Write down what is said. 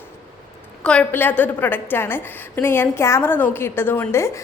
കുഴപ്പമില്ലാത്തൊരു പ്രൊഡക്റ്റാണ്. പിന്നെ ഞാൻ ക്യാമറ നോക്കിയിട്ടത് കൊണ്ട്.